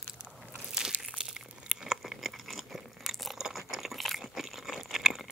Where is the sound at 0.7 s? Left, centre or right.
Centre.